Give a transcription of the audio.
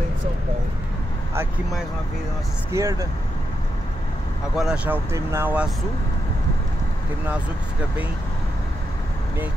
Em São Paulo. Aqui mais uma vez à nossa esquerda. Agora já o terminal azul. Terminal azul que fica bem.